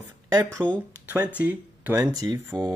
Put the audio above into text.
April 2024.